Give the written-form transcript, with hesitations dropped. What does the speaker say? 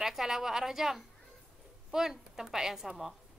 Gerakan lawan arah jam pun tempat yang sama.